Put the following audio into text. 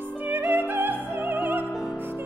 (no speech)